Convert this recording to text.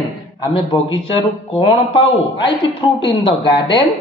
ଆମେ ବଗିଚାରୁ କ'ଣ ପାଉ? Ripe fruit in the garden.